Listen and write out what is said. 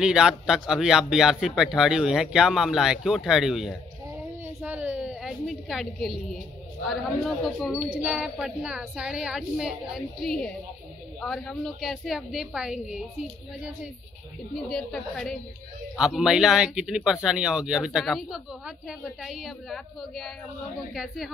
रात तक अभी आप बीआरसी पर ठहरी हुई हैं, क्या मामला है, क्यों ठहरी हुई है? ठहरे हुए हैं sir admit card के लिए, और हम लोग को पहुंचना है पटना, 8:30 में एंट्री है, और हम लोग कैसे अब दे पाएंगे, इसी वजह से इतनी देर तक खड़े हैं। आप महिला हैं, कितनी परेशानियां होगी अभी तक? आप तो बहुत है, बताइए, अब रात हो गया है, हम लोग को कैसे।